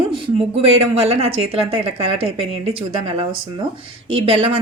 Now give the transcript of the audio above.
ముగ్గు వేయడం వల్ల నా చేతులంతా ఇలా కలర్ట్ అయిపోయినాయండి. చూద్దాం ఎలా వస్తుందో. ఈ బెల్లం.